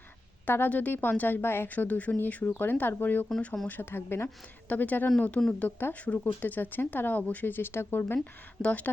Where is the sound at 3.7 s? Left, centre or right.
Left.